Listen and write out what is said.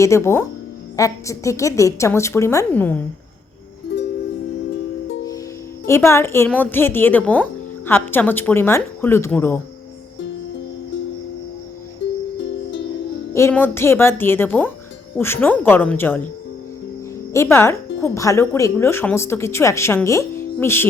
দেব 1 থেকে 1.5 চামচ পরিমাণ নুন। এবার এর মধ্যে দিয়ে দেব হাফ চামচ পরিমাণ হলুদ গুঁড়ো। এর মধ্যে এবার দিয়ে দেব উষ্ণ গরম জল। এবার খুব ভালো করে এগুলো সমস্ত কিছু একসঙ্গে মিশিয়ে।